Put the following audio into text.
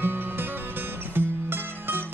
(no speech)